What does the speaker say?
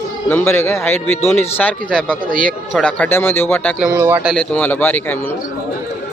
Number एक आहे. Height बी दोन्ही सारखीच आहे. बघा, एक थोडा खड्ड्यामध्ये उभा टाकल्यामुळे वाटायला तुम्हाला बारीक आहे म्हणून.